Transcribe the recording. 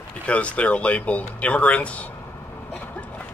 Because they're labeled immigrants.